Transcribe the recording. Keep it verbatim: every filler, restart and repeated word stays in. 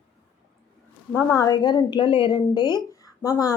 మా మావయ్య గారు ఇంట్లో లేరండి. మా మా.